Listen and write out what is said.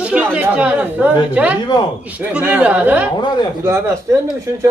Aka, ish qilinglar. Ular emasda endi shuncha.